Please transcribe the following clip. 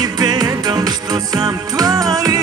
Ведал, что сам творил.